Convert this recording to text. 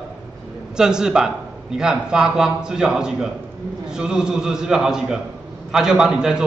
正式版，你看发光是不是就好几个？输入输出是不是好几个？它就帮你在做。